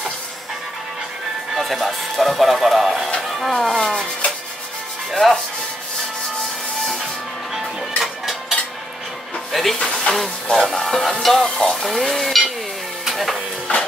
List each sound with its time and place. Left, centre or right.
1.5 s speech: centre
3.3 s a sound: centre
3.5 s music: centre
5.1 s speech: centre
7.5 s music: centre
9.5 s music: centre
9.8 s speech: centre
10.1 s music: centre
11.7 s speech: centre
13.0 s a sound: centre